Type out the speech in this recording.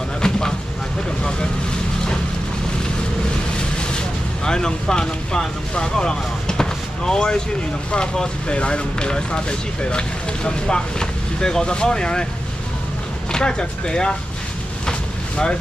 来200，来这边头家。来200，200，200，够人来哦。挪威鲟鱼200块，一块来，两块来，三块，四块来，200，一块50块尔呢，一摆食一块啊。来。